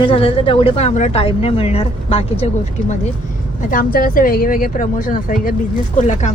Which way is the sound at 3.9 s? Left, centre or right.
Left.